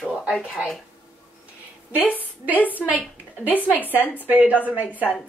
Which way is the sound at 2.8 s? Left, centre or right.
Centre.